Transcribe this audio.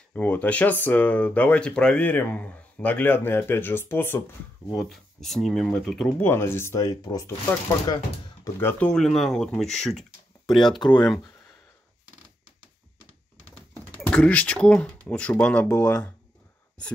Вот. А сейчас давайте проверим наглядный опять же способ. Вот снимем эту трубу, она здесь стоит просто так пока, подготовлена. Вот мы чуть-чуть приоткроем крышечку, вот чтобы она была.